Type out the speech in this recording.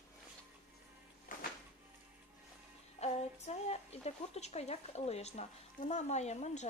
Це іде курточка як лижна. Вона має манжети.